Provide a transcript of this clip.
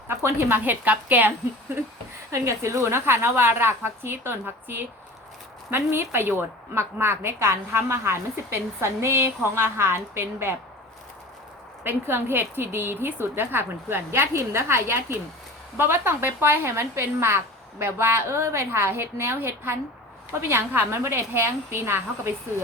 กับคนที่มักเฮ็ดกับแกล้ม เพิ่นก็สิรู้เนาะค่ะเนาะว่ารากผักชีต้นผักชี มันมีประโยชน์มากๆในการทำอาหาร มันสิเป็นเสน่ห์ของอาหาร เป็นแบบ เป็นเครื่องเทศที่ดีที่สุดเด้อค่ะเพื่อนๆ อย่าถิ่มเด้อค่ะ อย่าถิ่ม บ่ว่าต้องไปปล่อยให้มันเป็นหมากแบบว่า เอ้ย ไว้ถ่าเฮ็ดแนวเฮ็ดพันธุ์ บ่เป็นหยังค่ะ มันบ่ได้แพง ปีหน้าเฮาก็ไปซื้อ